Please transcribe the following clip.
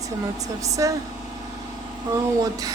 На це все. От.